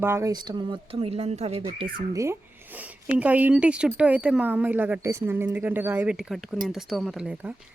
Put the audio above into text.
బాగా ఇష్టము. మొత్తం ఇల్లంతా అవే పెట్టేసింది. ఇంకా ఇంటి చుట్టూ అయితే మా అమ్మ ఇలా కట్టేసిందండి, ఎందుకంటే రాయి పెట్టి కట్టుకునేంత స్తోమత లేక.